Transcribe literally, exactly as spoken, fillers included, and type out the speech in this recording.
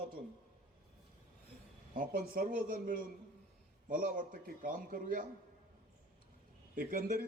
आपण सर्वजण मिळून मला वाटतं की काम करूया. एकंदरीत.